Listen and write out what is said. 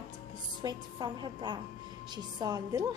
The sweat from her brow. She saw a little